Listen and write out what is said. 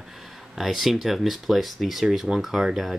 I seem to have misplaced the Series 1 card.